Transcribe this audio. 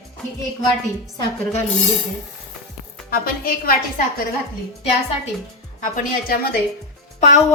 ही एक वाटी साखर घालून घेते. आपण एक वाटी साखर घातली, त्यासाठी आपण याच्यामध्ये पाव.